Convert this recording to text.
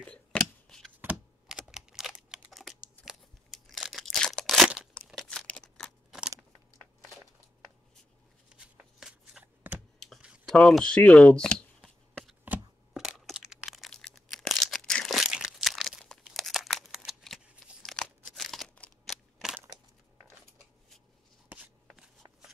Tom Shields.